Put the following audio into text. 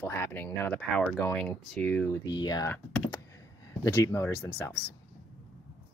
Happening, none of the power going to the Jeep motors themselves.